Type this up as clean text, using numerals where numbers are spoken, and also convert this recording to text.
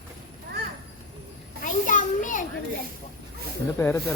അതിന്റെ അമ്മയായിരിക്കും ചിലപ്പോ. എന്റെ പേരെന്താ?